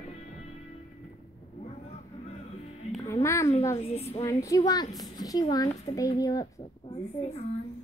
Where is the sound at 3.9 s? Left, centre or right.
Left.